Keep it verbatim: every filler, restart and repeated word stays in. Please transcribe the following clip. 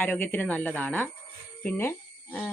ആരോഗ്യത്തിന് നല്ലതാണ്. പിന്നെ.